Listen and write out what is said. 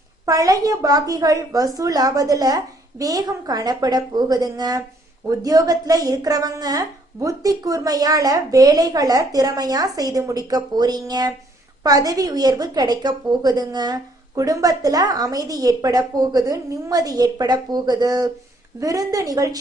பழைய பாக்கிகள் வசூலாவதுல வேகம் காணப்பட போகுதுங்க. உத்தியோகத்துல இருக்கிறவங்க புத்தி கூர்மையால வேலைகளை திறமையா செய்து முடிக்க போறீங்க. பதவி உயர்வு கிடைக்க போகுதுங்க. குடும்பத்துல அமைதி ஏற்பட போகுது, நிம்மதி ஏற்பட போகுது. விருந்து நிகழ்ச்சி.